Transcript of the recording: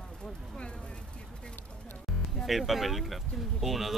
El papel kraft. 1, 2.